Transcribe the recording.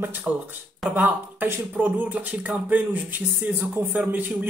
ما تقلقش. 4، لقيتي ال produit وطلقتي ال campaign وجبتي ال sales وكونفيرميتي.